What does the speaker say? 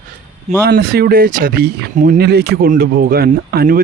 മാനസയുടെ ചതി മുന്നിലേക്ക് കൊണ്ടുപോകാൻ.